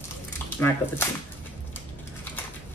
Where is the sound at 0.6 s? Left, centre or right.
Centre.